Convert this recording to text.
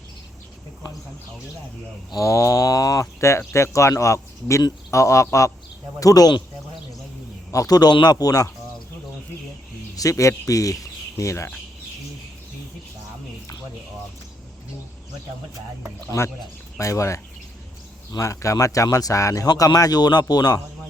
แต่ก่อนฉันเขาเวลาเดียว อ๋อ แต่ก่อนออกบินออก แต่ว่า ธุดงค์ แต่ว่าท่านได้มาอยู่นี่ ออกธุดงค์เนาะปู่เนาะ ออกธุดงค์ 11 ปี 11 ปี นี่แหละ ปี 13 นี่บ่ได้ออก อยู่ประจำพรรษาอยู่นี่ ไปบ่ได้ ไปบ่ได้ มาก็มาจำพรรษานี่ เฮาก็มาอยู่เนาะปู่เนาะ มา